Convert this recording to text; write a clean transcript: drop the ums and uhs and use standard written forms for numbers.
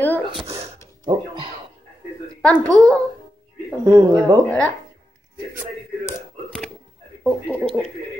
Oh. Pampour. Il est beau. Voilà. Oh, oh, oh, oh.